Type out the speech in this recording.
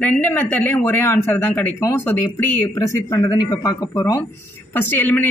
ரெண்டு மெத்தட்லேயும் ஒரே ஆன்சர் தான் கிடைக்கும். ஸோ அதை எப்படி ப்ரொசீட் பண்ணுறதுன்னு இப்போ பார்க்க போகிறோம். ஃபஸ்ட்டு.